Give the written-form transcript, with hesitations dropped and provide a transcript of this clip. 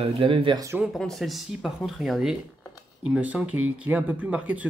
De la même version. Par contre, celle-ci, par contre, regardez, il me semble qu'il est un peu plus marqué de ce